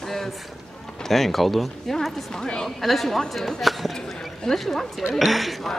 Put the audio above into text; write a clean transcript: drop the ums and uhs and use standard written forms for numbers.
It is. Dang, Caldwell. You don't have to smile. Unless you want to. Unless you want to. You don't have to smile.